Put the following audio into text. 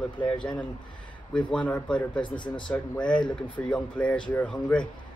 Players in, and we've went about our business in a certain way, looking for young players who are hungry.